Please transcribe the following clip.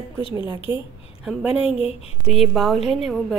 कुछ मिला के हम बनाएंगे। तो ये बाउल है ना, वो।